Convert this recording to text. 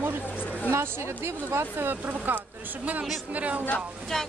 Можуть в наші ряди вливатися провокатори, щоб ми на них не реагували.